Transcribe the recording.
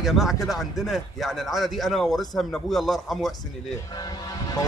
يا جماعة كده عندنا يعني العادة دي أنا وارثها من ابويا الله يرحمه ويحسن إليه.